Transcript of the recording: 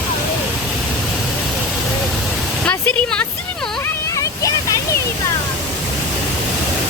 மசிரி மசிரிமா. தண்ணி.